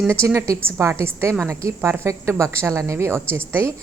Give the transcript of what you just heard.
చిన్న చిన్న టిప్స్ పాటిస్తే మనకి పర్ఫెక్ట్ భక్షాలు అనేవి వచ్చేస్తాయి.